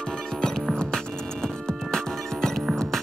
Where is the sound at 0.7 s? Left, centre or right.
Centre.